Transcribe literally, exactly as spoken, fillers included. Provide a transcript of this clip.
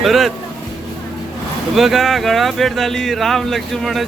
परत बघा, गळाभेट झाली राम लक्ष्मण.